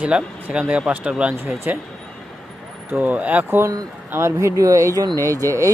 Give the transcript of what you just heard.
ছিলাম, সেখান থেকে 5টা ব্রাঞ্চ হয়েছে। তো এখন আমার ভিডিও এই জন্যেই যে এই